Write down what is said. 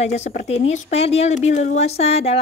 Saja seperti ini supaya dia lebih leluasa dalam.